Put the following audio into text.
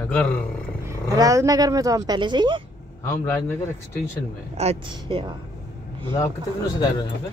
राजनगर में तो हम पहले से ही हैं। हम राजनगर एक्सटेंशन में। अच्छा, मतलब आप कितने दिनों से जा रहे हो यहाँ पे?